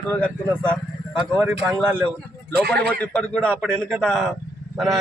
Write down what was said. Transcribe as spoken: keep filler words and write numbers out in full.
కట్టుకున్నాం సార్. మాకు ఎవరికి బంగ్లాలు లేవు. లోపలి పోతే ఇప్పటికి కూడా అప్పుడు వెనుకట మన.